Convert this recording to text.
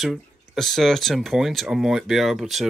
To a certain point, I might be able to